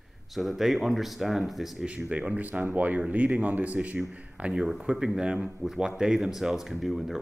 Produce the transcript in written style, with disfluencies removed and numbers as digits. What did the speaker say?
So that they understand this issue, they understand why you're leading on this issue, and you're equipping them with what they themselves can do in their